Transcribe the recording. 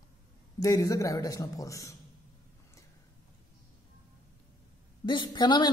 There is a gravitational force. This phenomenon.